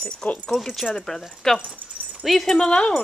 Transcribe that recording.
Go get your other brother. Go. Leave him alone.